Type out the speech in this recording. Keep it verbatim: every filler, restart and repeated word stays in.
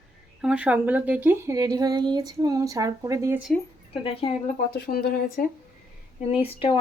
আমার সবগুলো কেকই রেডি হয়ে গিয়েছে এবং আমি সার্ভ করে দিয়েছি। তো দেখেন এগুলো কত সুন্দর হয়েছে, নিচটাও।